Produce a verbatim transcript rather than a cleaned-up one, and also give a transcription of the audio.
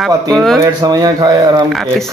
तीन प्लेट सेवइयाँ खाए और हम। आपके।